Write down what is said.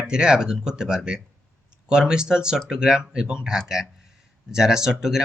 প্রার্থীরা আবেদন করতে পারবে। কর্মস্থল চট্টগ্রাম এবং ঢাকা। যারা চট্টগ্রাম।